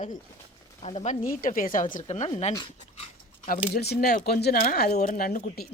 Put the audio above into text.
அந்த மாதிரி நீட்டாக ஃபேஸாக வச்சுருக்கேன்னா நன் அப்படின்னு சொல்லி சின்ன கொஞ்ச நானா அது ஒரு நன்னு குட்டி.